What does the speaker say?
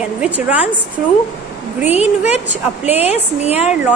Which runs through Greenwich, a place near